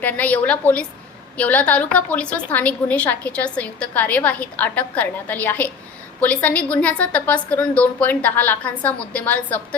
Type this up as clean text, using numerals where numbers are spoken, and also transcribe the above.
यांना येवला पोलीस, येवला तालुका पोलीस व स्थानिक गुन्हे शाखेच्या संयुक्त कार्यवाहीत अटक करण्यात आली आहे. पोलिसांनी गुन्ह्याचा तपास करून 2.10 लाखांचा मुद्देमाल जप्त.